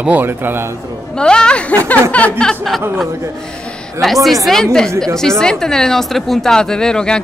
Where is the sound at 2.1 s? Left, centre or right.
Left.